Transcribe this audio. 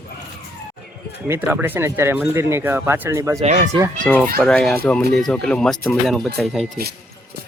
મિત્રો, આપણે છે ને અત્યારે મંદિરની એક પાછળની બાજુ આવ્યા છીએ. જો પર અહીંયા જો મંદિર જો કેટલું મસ્ત મજાનું બતાવી છે અહીંથી.